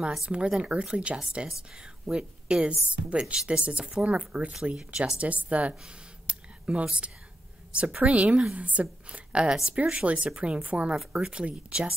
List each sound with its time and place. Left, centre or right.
0.2 s a woman's voice: centre
4.7 s speech: centre
5.2 s a woman's voice: right